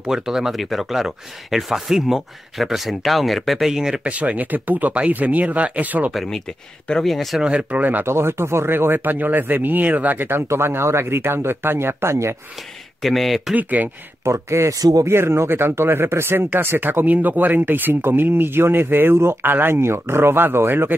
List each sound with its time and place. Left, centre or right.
0.0 s speech: centre
4.0 s speech: right
6.2 s speech: centre
7.3 s speech: right
8.0 s speech: right
10.5 s speech: right
13.0 s speech: centre
13.6 s speech: right
14.2 s speech: right
17.0 s speech: right